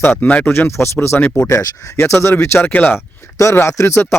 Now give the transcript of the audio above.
Nitrogen, phosphorus आणि potash याचा जर विचार केला तर रात्रीचं.